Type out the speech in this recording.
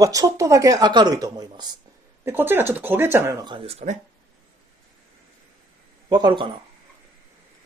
はちょっとだけ明るいと思います。で、こっちがちょっと焦げ茶のような感じですかね。わかるかな？